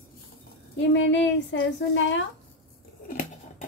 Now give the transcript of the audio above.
ये मैंने सरसों लाया।